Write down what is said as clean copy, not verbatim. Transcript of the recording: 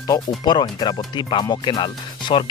ଉପର ଇନ୍ଦ୍ରାବତୀ ବାମ କେନାଲ।